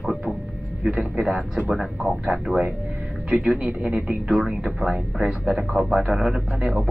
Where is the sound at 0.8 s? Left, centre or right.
Right.